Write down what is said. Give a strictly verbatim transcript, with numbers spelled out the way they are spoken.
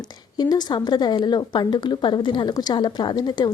హిందూ సాంప్రదాయాలలో పండుగలు, పర్వదినాలకు చాలా ప్రాధాన్యత.